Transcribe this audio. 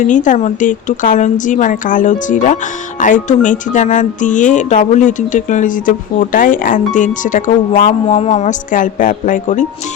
নিই, তার মধ্যে একটু কালঞ্জি মানে কালো জিরা আর একটু মেথি দানা দিয়ে ডবল হিটিং টেকনোলজিতে ফোটাই অ্যান্ড then সেটাকে ওয়ার্ম ওয়ার্ম আমার স্ক্যাল্পে অ্যাপ্লাই করি।